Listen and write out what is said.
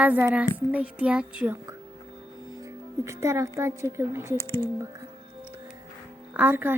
Arasında ihtiyaç yok. İki taraftan çekebilecek miyim bakalım. Arkadaşlar.